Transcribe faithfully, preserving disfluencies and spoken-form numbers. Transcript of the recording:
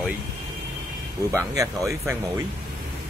Bụi bẩn ra khỏi khoang mũi.